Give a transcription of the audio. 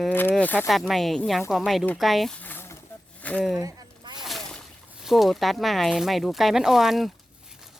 อ เขาตัดไม้อิหยังก็ไม้ดูไก่ เออ โก้ตัดมาให้ไม้ดูไก่มันอ่อน